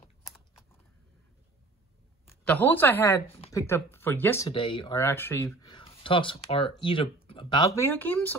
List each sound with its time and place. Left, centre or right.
2.4 s speech: centre